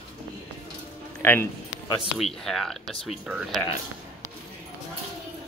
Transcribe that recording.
And a sweet hat, a sweet bird hat.